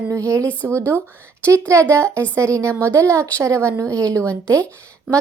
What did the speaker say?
ಹೇಳಿಸುವುದು, ಚಿತ್ರದ ಹೆಸರಿನ ಮೊದಲ ಅಕ್ಷರವನ್ನು ಹೇಳುವಂತೆ.